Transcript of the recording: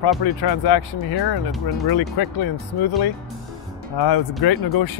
Property transaction here, and it went really quickly and smoothly. It was a great negotiation.